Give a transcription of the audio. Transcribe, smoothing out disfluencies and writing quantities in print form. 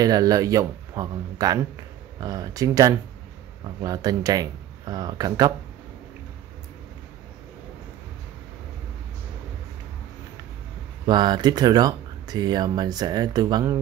Là lợi dụng hoàn cảnh chiến tranh hoặc là tình trạng khẩn cấp. Và tiếp theo đó thì mình sẽ tư vấn.